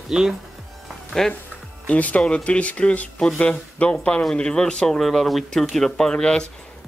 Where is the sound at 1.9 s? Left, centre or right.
Left.